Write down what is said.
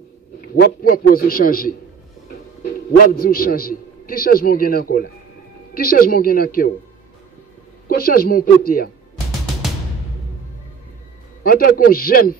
W ap pran pòz ou chanje. W ap di w chanje. Ki chanjman w gen nan kò w la? Ki chanjman w gen nan kè w? Kot chanjman w pote a? Antanke yon jèn.